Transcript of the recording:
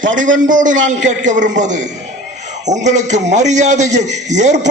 பணிவன்போடு நான் கேட்க விரும்புவது, உங்களுக்கு மரியாதையை.